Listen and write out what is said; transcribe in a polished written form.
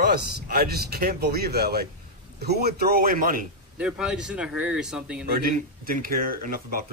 Us, I just can't believe that. Like, who would throw away money? They're probably just in a hurry or something, and or didn't care enough about.